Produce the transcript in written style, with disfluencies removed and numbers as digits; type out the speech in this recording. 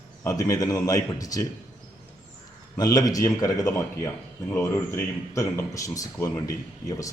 ആദ്യമേ തന്നെ നന്നായി പഠിച്ച് നല്ല വിജയം കരഗതമാക്കിയ നിങ്ങൾ ഓരോരുത്തരെയും മുക്തകണ്ഠം പ്രശംസിക്കുവാൻ വേണ്ടി ഈ അവസരം.